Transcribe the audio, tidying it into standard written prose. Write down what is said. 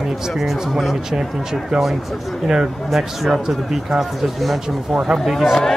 The experience of winning a championship going, next year up to the B conference, as you mentioned before, how big is it?